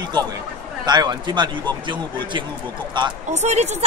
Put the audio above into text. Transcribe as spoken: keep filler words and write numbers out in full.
国的，台湾这摆流亡政府无政府无国家。哦，所以你足。